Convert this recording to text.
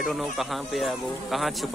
Don't know कहाँ पे है वो, कहाँ छुपा।